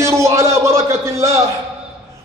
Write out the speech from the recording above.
على بركة الله.